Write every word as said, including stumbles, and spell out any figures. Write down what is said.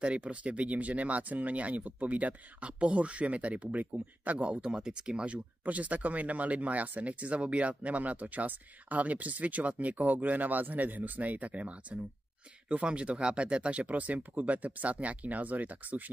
který prostě vidím, že nemá cenu na ně ani odpovídat a pohoršuje mi tady publikum, tak ho automaticky mažu. Protože s takovými lidma já se nechci zaobírat, nemám na to čas a hlavně přesvědčovat někoho, kdo je na vás hned hnusnej, tak nemá cenu. Doufám, že to chápete, takže prosím, pokud budete psát nějaký názory, tak slušně.